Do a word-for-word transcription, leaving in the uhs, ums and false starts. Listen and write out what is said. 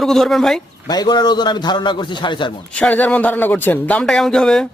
ধরবেন ভাই? ভাই, গোড়ার ওজন আমি ধারণা করছি সাড়ে চার মণ। সাড়ে চার মন ধারণা করছেন। দামটা কেমন কি হবে?